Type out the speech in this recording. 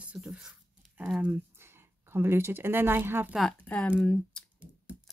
Sort of convoluted. And then I have that.